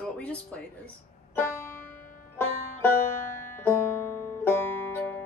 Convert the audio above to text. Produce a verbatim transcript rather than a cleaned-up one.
What we just played is.